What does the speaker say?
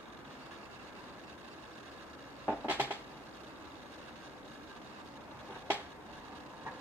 (no speech)